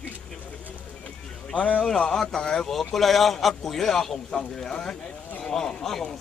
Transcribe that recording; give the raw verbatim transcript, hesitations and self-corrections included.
按呢好啦，啊，逐个无过来啊，啊跪咧啊，奉送一下按呢，哦，啊奉。